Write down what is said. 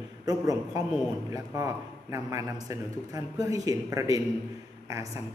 รวบรวมข้อมูล แล้วก็นำมานำเสนอทุกท่านเพื่อให้เห็นประเด็น สำ